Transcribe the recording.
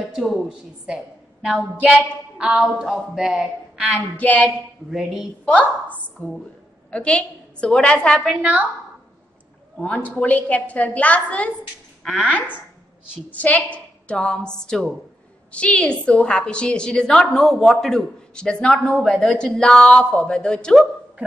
Toe, she said. Now get out of bed and get ready for school. Okay, so what has happened now? Aunt Polly kept her glasses and she checked Tom's toe. She is so happy. She does not know what to do. She does not know whether to laugh or whether to cry.